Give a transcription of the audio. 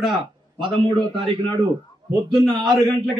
13వ తారీఖు నాడు పొద్దున్న 6 గంటలకు.